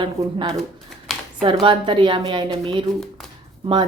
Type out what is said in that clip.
అనుకుంటున్నారు. సర్వాంతర్యామి అయిన మీరు మా.